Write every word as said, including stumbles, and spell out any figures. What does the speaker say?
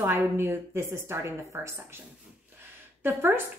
I knew this is starting the first section. The first